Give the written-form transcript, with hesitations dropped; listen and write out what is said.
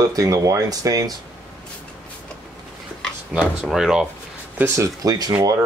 Lifting the wine stains, just knocks them right off. This is bleach and water.